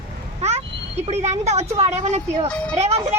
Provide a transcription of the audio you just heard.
ఇప్పుడు ఇదంతా వచ్చి వాడేమన్నా రేవంత్.